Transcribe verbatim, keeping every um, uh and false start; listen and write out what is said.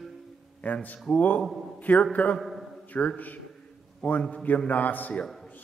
And school, Kirche, church, und Gymnasium.